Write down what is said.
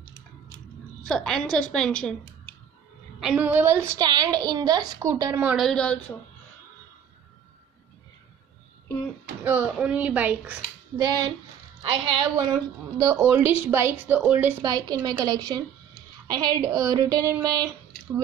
So, and suspension and movable stand in the scooter models also. In only bikes. Then I have one of the oldest bikes, the oldest bike in my collection. I had written in my